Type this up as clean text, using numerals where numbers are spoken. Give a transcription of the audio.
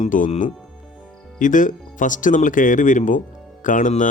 തോന്നുന്നു. ഇത് ഫസ്റ്റ് നമ്മൾ കയറി വരുമ്പോൾ കാണുന്ന